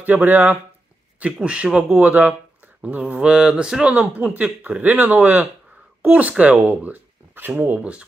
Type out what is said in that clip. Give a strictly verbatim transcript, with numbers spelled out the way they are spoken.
Октября текущего года в населенном пункте Кременное, Курская область. Почему область?